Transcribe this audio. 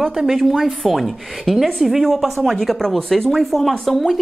Ou até mesmo um iPhone. E nesse vídeo eu vou passar uma dica para vocês, uma informação muito